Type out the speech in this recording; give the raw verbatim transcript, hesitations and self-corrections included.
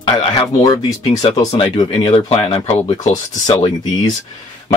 I, I have more of these pink Sethos than I do of any other plant, and I'm probably closest to selling these. My